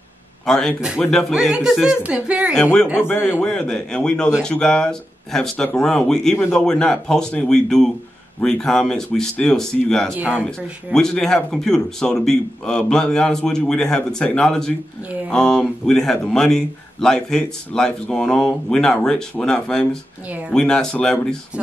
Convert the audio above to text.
We're definitely inconsistent. Period. And we're very aware of that. And we know that you guys have stuck around. We, even though we're not posting, we do read comments. We still see you guys' comments. For sure. We just didn't have a computer. So to be bluntly honest with you, we didn't have the technology. Yeah. We didn't have the money. Life hits. Life is going on. We're not rich. We're not famous. Yeah. We're not celebrities.